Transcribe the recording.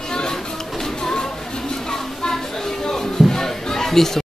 Listo.